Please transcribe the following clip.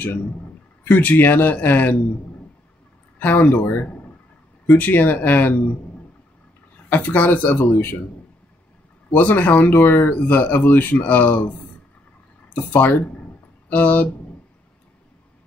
Poochyena and Houndour. Poochyena and... I forgot its evolution. Wasn't Houndour the evolution of the fire?